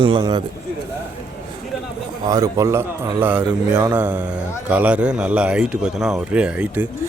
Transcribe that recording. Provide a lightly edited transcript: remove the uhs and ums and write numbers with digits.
அது 6 பல்லா, நல்லா அருமையான கலரு, நல்லா ஹைட்டு பார்த்தீங்கன்னா ஒரே ஹைட்டு.